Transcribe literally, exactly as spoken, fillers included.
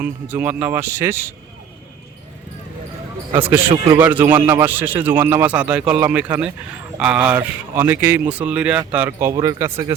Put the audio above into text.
জুমার নামাজ শেষ, আজকে শুক্রবার জুমার নামাজ শেষে জুমার নামাজ আদায় করলাম এখানে। আর অনেকেই মুসল্লিরা তার কবরের কাছে।